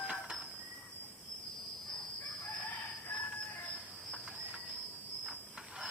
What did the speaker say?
(no speech)